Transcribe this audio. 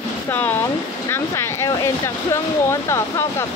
2. นำสาย LN จากเครื่องโวลต์ต่อเข้ากับ